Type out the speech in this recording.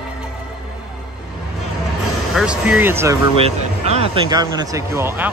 First period's over with, and I think I'm going to take you all out.